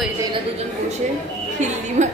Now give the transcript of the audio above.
এই যে এরা দুজন বসে খিল্লি।